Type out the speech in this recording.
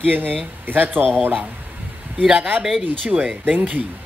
间的，会使租予人。伊来共我买二手的冷气。